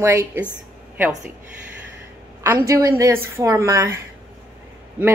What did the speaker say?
Weight is healthy. I'm doing this for my